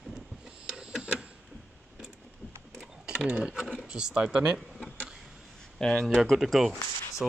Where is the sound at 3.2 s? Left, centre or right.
Right.